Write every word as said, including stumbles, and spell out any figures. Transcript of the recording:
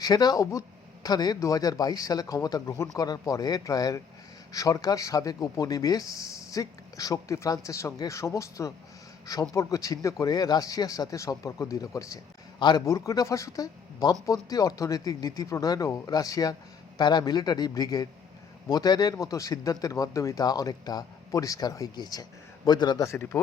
সেনা অভ্যুত্থানে দু হাজার বাইশ সালে ক্ষমতা গ্রহণ করার পরে ট্রায়ের সরকার সাবেক উপনিবেশিক শক্তি ফ্রান্সের সঙ্গে সমস্ত সম্পর্ক ছিন্ন করে রাশিয়ার সাথে সম্পর্ক দৃঢ় করেছে। আর বুরকিনা ফাসোতে বামপন্থী অর্থনৈতিক নীতি প্রণয়নও রাশিয়ার প্যারামিলিটারি ব্রিগেড মোতায়েনের মতো সিদ্ধান্তের মাধ্যমে তা অনেকটা পরিষ্কার হয়ে গিয়েছে। বৈদ্যনাথ দাসের রিপোর্ট।